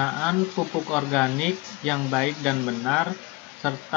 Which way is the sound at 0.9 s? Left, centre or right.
Centre.